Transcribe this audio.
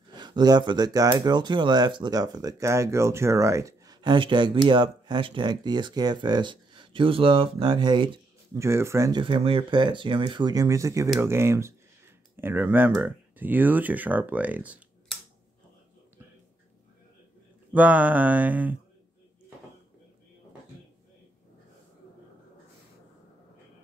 Look out for the guy, girl to your left. Look out for the guy, girl to your right. Hashtag be up. Hashtag DSKFS. Choose love, not hate. Enjoy your friends, your family, your pets, your yummy food, your music, your video games. And remember to use your sharp blades. Bye.